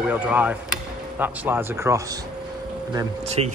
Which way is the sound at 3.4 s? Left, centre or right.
Right.